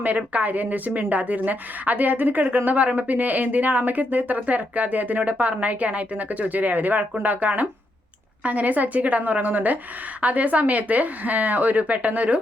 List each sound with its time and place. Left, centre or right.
0.2 s speech: right